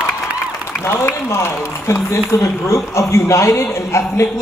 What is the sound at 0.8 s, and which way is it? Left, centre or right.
A man's voice, left.